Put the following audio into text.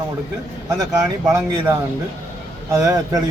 கொடுத்து அந்த காணி வழங்கிடலாம் என்று அதை தெளிவு.